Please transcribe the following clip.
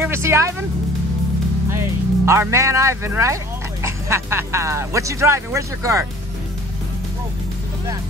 Here to see Ivan? Hey. Our man Ivan, right? What you driving? Where's your car?